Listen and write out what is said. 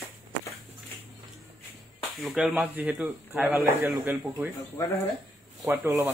Local মাছ যিহেতু খাই ভাল লাগিছে, লোকেল পুখুৰী সোৱাদটো অলপ।